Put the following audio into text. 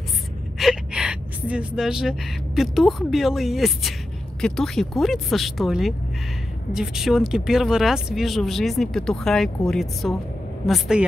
Здесь даже петух белый есть. Петух и курица, что ли? Девчонки, первый раз вижу в жизни петуха и курицу. Настоящий.